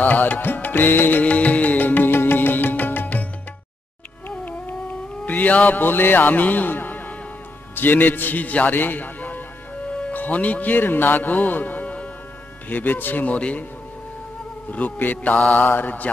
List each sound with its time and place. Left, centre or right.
0.0 s music: left
1.2 s music: left
5.2 s a man's voice: left
12.6 s music: left
14.7 s music: left